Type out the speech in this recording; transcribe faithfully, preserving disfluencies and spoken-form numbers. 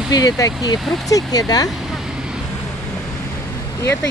Купили такие фруктики, да? И это.